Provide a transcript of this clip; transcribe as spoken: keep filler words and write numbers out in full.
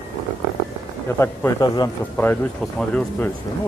Я так по этажам сейчас пройдусь, посмотрю, что еще. Ну,